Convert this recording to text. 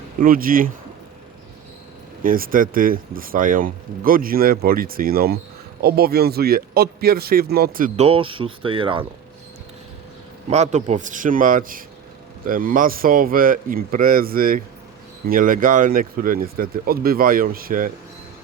Ludzi niestety dostają godzinę policyjną. Obowiązuje od pierwszej w nocy do 6 rano. Ma to powstrzymać te masowe imprezy nielegalne, które niestety odbywają się.